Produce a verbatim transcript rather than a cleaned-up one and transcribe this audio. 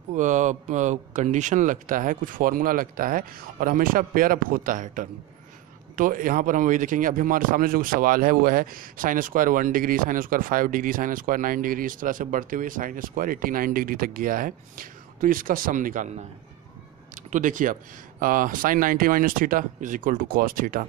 Condition लगता है, कुछ फार्मूला लगता है और हमेशा पेयर अप होता है टर्म। तो यहाँ पर हम वही देखेंगे। अभी हमारे सामने जो सवाल है वो है sine square one degree, sine square five degree, sine square nine degree, इस तरह से बढ़ते हुए sine square eighty nine degree तक गया है। तो इसका सम निकालना है। तो देखिए आप, sine ninety minus theta is equal to cos theta.